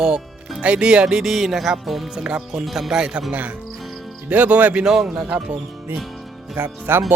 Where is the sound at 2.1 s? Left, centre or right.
Centre.